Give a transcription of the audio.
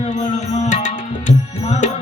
દેવળમાં મારો.